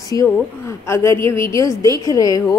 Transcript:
अगर ये वीडियोस देख रहे हो।